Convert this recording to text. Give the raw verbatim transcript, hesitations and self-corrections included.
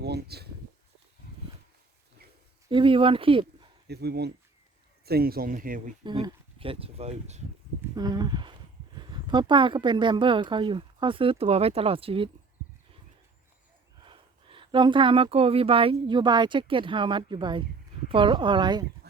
Want If we want keep. If we want things on here, we, we get to vote. อืมเพราะป้าก็เป็น member เขาอยู่ เขาซื้อตั๋วไว้ตลอดชีวิต Long time ago we buy, you buy ticket, how much you buy for all right?